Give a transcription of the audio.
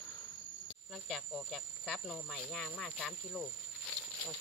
หลังจากออกจากสับหน่อไม้ย่างมา 3 กิโล